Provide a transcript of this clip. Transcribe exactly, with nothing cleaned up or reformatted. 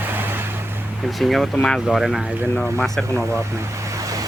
কিন্তু সিঙ্গাপুর তো মাছ ধরে না, এই জন্য মাছের কোনো অভাব নেই।